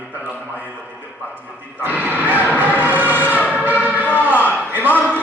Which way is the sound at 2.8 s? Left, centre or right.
Right.